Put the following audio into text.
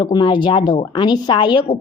कुमार जाधव आणि सहाय्यक.